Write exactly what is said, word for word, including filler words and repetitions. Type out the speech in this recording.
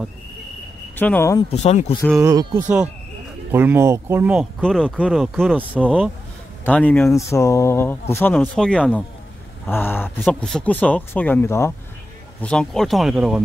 저는 부산 구석구석 골목골목 걸어 걸어 걸어서 다니면서 부산을 소개하는, 아, 부산 구석구석 소개합니다. 부산 꼴통할배라고 합니다.